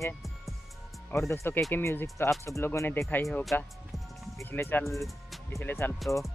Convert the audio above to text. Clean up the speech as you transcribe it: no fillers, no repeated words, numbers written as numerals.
है। और दोस्तों केके म्यूज़िक तो आप सब लोगों ने देखा ही होगा, पिछले साल तो।